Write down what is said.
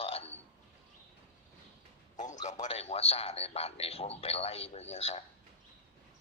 อัน ผมก็บ่ได้หัวซาในบาดนี้ผมไปไล่เบิ่งนะครับ